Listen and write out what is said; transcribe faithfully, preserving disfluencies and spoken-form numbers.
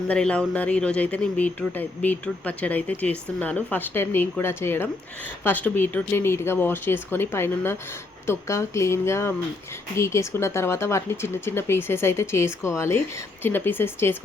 అందరు ఎలా ఉన్నారు? ఈరోజు అయితే నేను బీట్రూట్ బీట్రూట్ పచ్చడి అయితే చేస్తున్నాను. ఫస్ట్ టైం నేను కూడా చేయడం. ఫస్ట్ బీట్రూట్ని నీట్గా వాష్ చేసుకొని పైన తొక్క క్లీన్గా గీకేసుకున్న తర్వాత వాటిని చిన్న చిన్న పీసెస్ అయితే చేసుకోవాలి. చిన్న పీసెస్ చేసుకు.